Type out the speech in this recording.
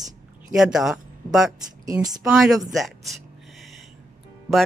Ya da but in spite of that. But.